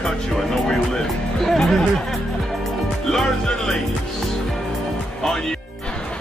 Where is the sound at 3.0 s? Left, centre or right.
Centre.